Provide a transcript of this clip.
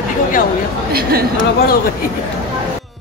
देखो क्या हो गया, रबड़ हो गई।